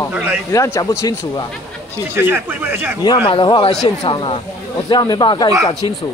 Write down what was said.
你这样讲不清楚啊。你要买的话来现场啊，我这样没办法跟你讲清楚。